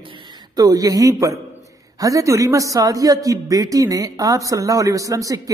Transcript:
तो यहीं पर हज़रत हलीमा सादिया की बेटी ने आप सल्लल्लाहु अलैहि वसल्लम से।